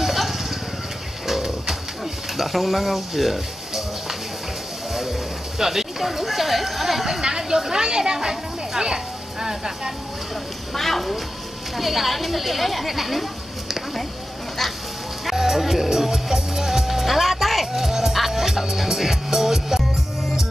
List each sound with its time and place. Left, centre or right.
0.0 s vehicle: centre
1.2 s bird: centre
2.3 s speech: centre
5.6 s speech: centre
7.2 s speech: centre
10.7 s speech: centre
15.2 s music: centre